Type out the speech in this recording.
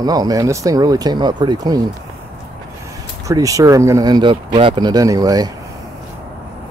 No, man, this thing really came out pretty clean. Pretty sure I'm going to end up wrapping it anyway.